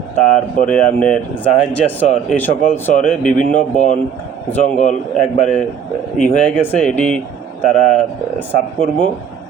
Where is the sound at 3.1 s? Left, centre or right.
Centre.